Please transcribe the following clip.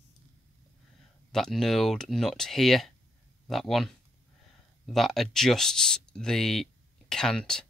That knurled nut here, that one, that adjusts the cant.